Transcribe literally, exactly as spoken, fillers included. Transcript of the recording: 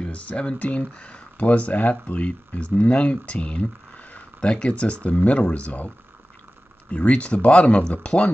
Is seventeen plus athlete is nineteen. That gets us the middle result. You reach the bottom of the plunge.